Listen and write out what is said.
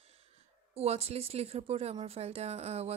Watch list লেখার পরে আমার ফাইলটা।